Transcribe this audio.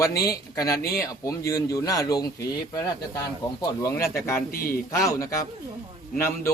วันนี้ขณะนี้ผมยืนอยู่หน้าโรงสีพระราชทานของพ่อหลวงรัชกาลที่9นะครับ นำโด